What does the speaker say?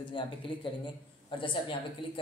यहाँ पे क्लिक करेंगे और जैसे आप यहाँ पे क्लिक।